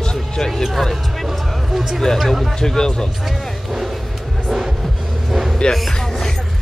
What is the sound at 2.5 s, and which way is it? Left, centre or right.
Speech, left.